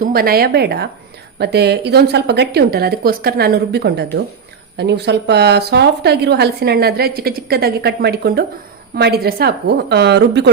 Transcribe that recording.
ತುಂಬ ನಯ ಬೇಡ. ಮತ್ತು ಇದೊಂದು ಸ್ವಲ್ಪ ಗಟ್ಟಿ ಉಂಟಲ್ಲ, ಅದಕ್ಕೋಸ್ಕರ ನಾನು ರುಬ್ಬಿಕೊಂಡದ್ದು. ನೀವು ಸ್ವಲ್ಪ ಸಾಫ್ಟ್ ಆಗಿರುವ ಹಲಸಿನ ಹಣ್ಣಾದರೆ ಚಿಕ್ಕ ಚಿಕ್ಕದಾಗಿ ಕಟ್ ಮಾಡಿಕೊಂಡು ಮಾಡಿದರೆ ಸಾಕು. ರುಬ್ಬಿಕೊಂಡು.